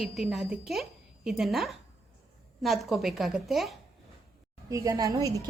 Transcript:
ಹಿಟ್ಟಿನ ಅದಕ್ಕೆ ಇದನ್ನು ನಾದ್ಕೋಬೇಕಾಗತ್ತೆ. ಈಗ ನಾನು ಇದಕ್ಕೆ.